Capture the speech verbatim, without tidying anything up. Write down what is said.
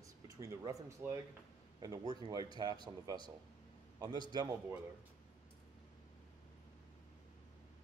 Between the reference leg and the working leg taps on the vessel. On this demo boiler,